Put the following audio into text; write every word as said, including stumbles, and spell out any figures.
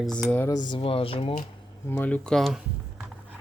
Зараз зважимо малюка.